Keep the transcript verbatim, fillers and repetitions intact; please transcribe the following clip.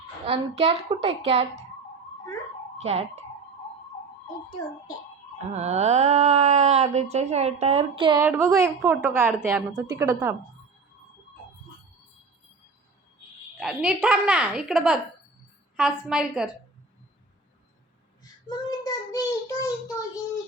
आणि कॅट कुठे? Cat, cat. अनुच्या शर्टावर cat. बघू, एक फोटो काढते अनुचा. तिकडं थांब, नीट थांब ना, इकडं बघ. हा, स्माईल कर. मम्मी.